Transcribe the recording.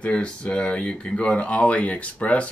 There's you can go on AliExpress.